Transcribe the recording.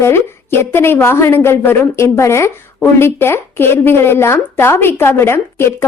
எத்தனை வாகனங்கள் வரும் என்பன உள்ளிட்ட கேள்விகள் எல்லாம் தவெகவிடம்.